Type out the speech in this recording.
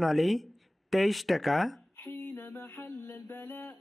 সোনালি 23 টাকা।